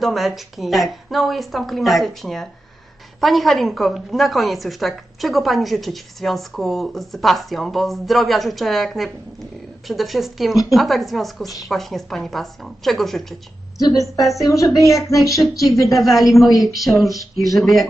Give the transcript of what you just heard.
Domeczki. Tak. No jest tam klimatycznie. Tak. Pani Halinko, na koniec już tak, czego Pani życzyć w związku z pasją? Bo zdrowia życzę przede wszystkim, a tak w związku właśnie z Pani pasją. Czego życzyć? Żeby z pasją, żeby jak najszybciej wydawali moje książki, żeby jak